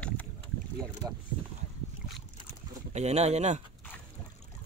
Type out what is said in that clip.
Ayan na, ayan na.